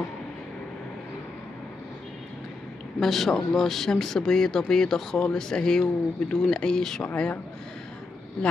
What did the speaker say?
ما شاء الله الشمس بيضة بيضة خالص اهي، وبدون اي شعاع.